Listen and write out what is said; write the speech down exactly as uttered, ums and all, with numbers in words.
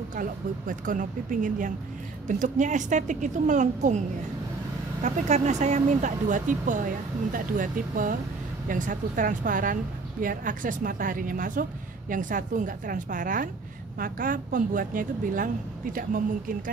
Kalau buat kanopi pingin yang bentuknya estetik itu melengkung ya. Tapi karena saya minta dua tipe ya, minta dua tipe, yang satu transparan biar akses mataharinya masuk, yang satu nggak transparan, maka pembuatnya itu bilang tidak memungkinkan.